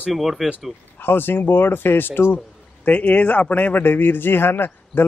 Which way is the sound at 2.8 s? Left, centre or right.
Left.